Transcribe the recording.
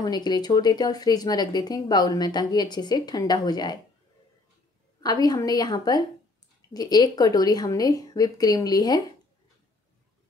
होने के लिए छोड़ देते हैं और फ्रिज में रख देते हैं एक बाउल में, ताकि अच्छे से ठंडा हो जाए। अभी हमने यहाँ पर ये एक कटोरी हमने व्हिप क्रीम ली है।